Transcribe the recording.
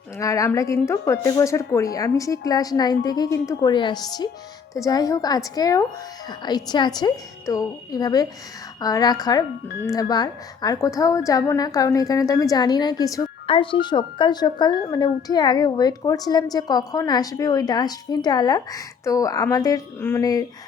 আর আমরা কিন্তু প্রত্যেক বছর করি, আমি সেই ক্লাস 9 থেকেই কিন্তু করে আসছি। তো যাই হোক, আজকেও ইচ্ছে আছে তো এভাবে রাখার বার। আর কোথাও যাব না, কারণ এখানে তো আমি জানি না কিছু। আর সেই সকাল সকাল মানে উঠে আগে ওয়েট করছিলাম যে কখন আসবে ওই ডাস্টবিনওয়ালা। তো আমাদের মানে।